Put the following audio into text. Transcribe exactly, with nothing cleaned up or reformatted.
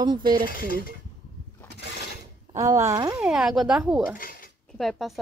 Vamos ver aqui. Ah lá é a água da rua que vai passar.